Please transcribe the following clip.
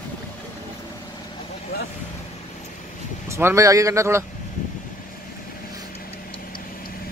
उस्मान भाई आगे करना थोड़ा।